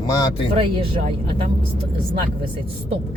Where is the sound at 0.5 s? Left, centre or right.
Right.